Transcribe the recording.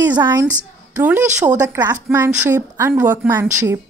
Designs truly show the craftsmanship and workmanship.